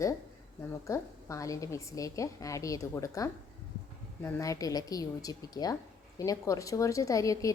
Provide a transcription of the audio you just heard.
നമുക്ക് പാലിന്റെ മിക്സിലേക്ക് ആഡ് ചെയ്ത് കൊടുക്കാം. നന്നായിട്ട് ഇളക്കി യോജിപ്പിക്കുക. പിന്നെ കുറച്ച് കുറച്ച് തരിയൊക്കെ.